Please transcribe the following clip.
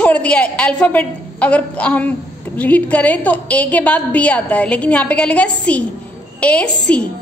छोड़ दिया है। अल्फाबेट अगर हम रीड करें तो ए के बाद बी आता है, लेकिन यहाँ पे क्या लिखा है? सी, ए सी।